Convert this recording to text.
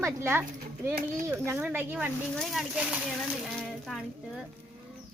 പറ്റില്ല. ഇത് എനിക്ക് ഞങ്ങളുണ്ടാക്കിയ വണ്ടിയും കൂടി കാണിക്കാൻ വേണ്ടിയാണ് കാണിച്ചത്.